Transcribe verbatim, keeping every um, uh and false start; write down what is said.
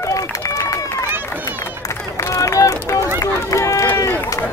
Enlève ton soulier!